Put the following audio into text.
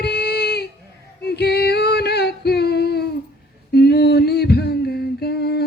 গেও না কো মনে ভাঙা।